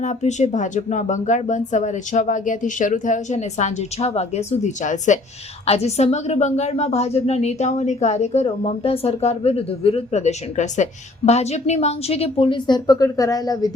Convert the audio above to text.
આપ્યું છે. ભાજપનો આ બંગાળ બંધ સવારે 6 વાગ્યાથી શરૂ થયો છે અને સાંજે 6 વાગ્યા સુધી ચાલશે. આજે સમગ્ર બંગાળમાં ભાજપના નેતાઓ અને કાર્યકરો મમતા સરકાર વિરુદ્ધ વિરોધ પ્રદર્શન કરશે. ભાજપની માંગ છે કે પોલીસ ધરપકડ કરાયેલા.